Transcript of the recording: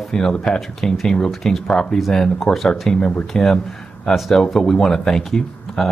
You know, the Patrick King team, Realty Kings Properties, and of course our team member Kim Stubblefield, we want to thank you.